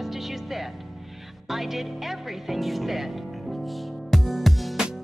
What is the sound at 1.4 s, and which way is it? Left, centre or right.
Music, centre.